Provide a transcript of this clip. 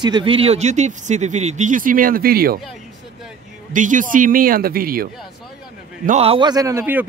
See the video? You did see the video. Did you see me on the video? Yeah, you said that you. Did you see me on the video? Yeah, I saw you on the video. No, I wasn't on the video.